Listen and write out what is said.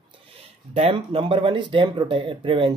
Dam number 1 is dam prevention.